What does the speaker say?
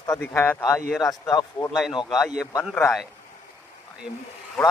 दिखाया था, ये रास्ता 4 लाइन होगा, ये बन रहा है, थोड़ा।